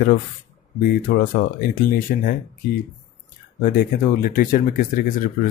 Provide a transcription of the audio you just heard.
तरफ भी थोड़ा सा इंक्लिनेशन है कि अगर देखें तो लिटरेचर में किस तरीके से।